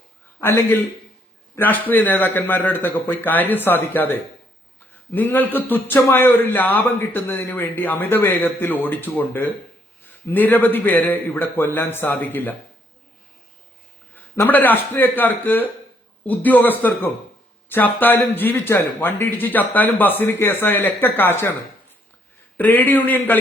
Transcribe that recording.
അല്ലെങ്കിൽ രാഷ്ട്രീയ നേതാക്കന്മാരുടെ അടുത്തൊക്കെ പോയി കാര്യം സാധിക്കാതെ നിങ്ങൾക്ക് തുച്ഛമായ ഒരു ലാഭം കിട്ടുന്നതിന് വേണ്ടി അമിത വേഗത്തിൽ ഓടിച്ചുകൊണ്ട് നിരവധി പേരെ ഇവിടെ കൊല്ലാൻ സാധിക്കില്ല. നമ്മുടെ രാഷ്ട്രീയക്കാർക്ക് ഉദ്യോഗസ്ഥർക്കും ചത്താലും ജീവിച്ചാലും വണ്ടി ഇടിച്ച് ചത്താലും ബസ്സിന് കേസായാലും ഒക്കെ കാശാണ്. ട്രേഡ് യൂണിയൻ കളി.